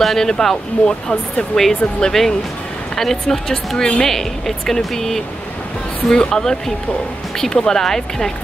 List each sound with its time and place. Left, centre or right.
0.0 s speech: centre